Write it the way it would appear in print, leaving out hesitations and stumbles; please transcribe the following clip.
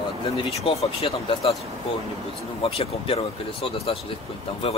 Для новичков вообще там достаточно какого-нибудь, ну вообще какого первое колесо, достаточно взять какой-нибудь там.